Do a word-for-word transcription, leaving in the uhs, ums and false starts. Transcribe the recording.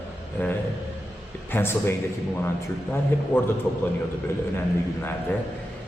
E, Pennsylvania'daki bulunan Türkler hep orada toplanıyordu böyle önemli günlerde.